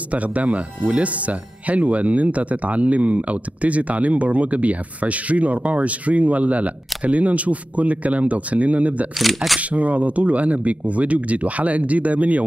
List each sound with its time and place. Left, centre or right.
0.1 s speech: right
9.2 s speech: centre
9.6 s speech: right